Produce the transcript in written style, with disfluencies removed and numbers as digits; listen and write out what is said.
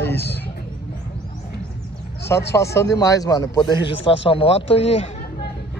É isso. Satisfação demais, mano, poder registrar sua moto e